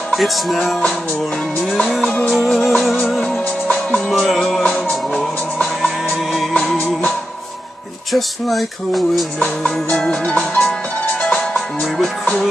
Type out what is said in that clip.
It's now or never, my love won't wait. And just like a willow, we would cry.